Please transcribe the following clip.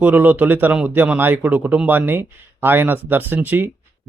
తొలితరం ఉద్యమ నాయకుడు కుటుంబాన్ని ఆయన దర్శించి.